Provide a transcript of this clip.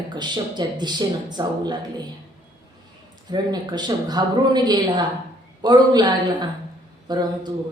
कश्यपच्या दिशेनं जाऊ लागले. हिरण्यकश्यप घाबरून गेला, पळू लागला, परंतु.